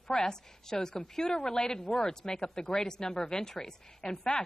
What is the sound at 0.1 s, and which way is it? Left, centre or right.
A woman's voice, centre.